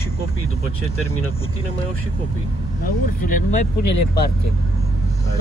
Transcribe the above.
Și copii, după ce termină cu tine, mai au și copii. Mă, ursule, nu mai pune-le parte.